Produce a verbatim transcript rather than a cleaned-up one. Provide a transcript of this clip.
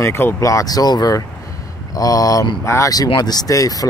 A couple blocks over. Um, I actually wanted to stay for